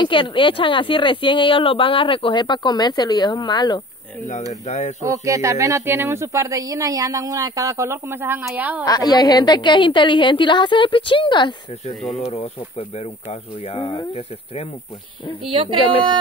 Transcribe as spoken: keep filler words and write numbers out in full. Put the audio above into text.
Que echan así recién, ellos los van a recoger para comérselo y eso es malo. La verdad, eso sí O que tal vez no tienen un su par de gallinas y andan una de cada color, como esas han hallado. Ah, y hay gente que es inteligente y las hace de pichingas. Eso es doloroso, pues, ver un caso ya uh-huh. que es extremo, pues. Y yo creo...